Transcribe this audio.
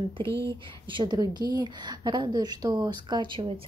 3, еще другие. Радует, что скачивается.